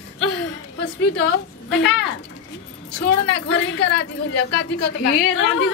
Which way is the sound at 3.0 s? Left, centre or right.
Left.